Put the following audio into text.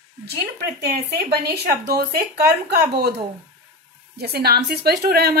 जिन प्रत्यय से बने शब्दों से कर्म का बोध हो, जैसे नाम से स्पष्ट हो रहा है।